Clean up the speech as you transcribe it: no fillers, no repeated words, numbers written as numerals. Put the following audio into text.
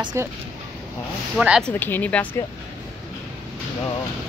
Basket? Huh? You want to add to the candy basket? No.